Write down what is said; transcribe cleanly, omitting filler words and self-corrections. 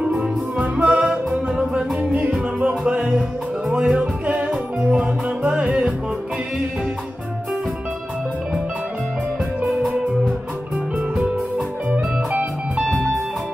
Mama, naloba nini na mboka ye oyoke wana ngai ekoki.